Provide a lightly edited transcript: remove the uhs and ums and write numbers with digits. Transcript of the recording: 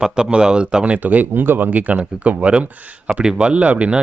19வது தவணை தொகை உங்கள் வங்கி கணக்குக்கு வரும். அப்படி வரல அப்படின்னா